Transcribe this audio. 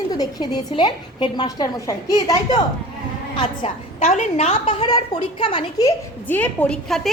কিন্তু দেখিয়ে দিয়েছিলেন হেডমাস্টার মশাই, কি তাই তো? আচ্ছা, তাহলে না পাহারার পরীক্ষা মানে কি? যে পরীক্ষাতে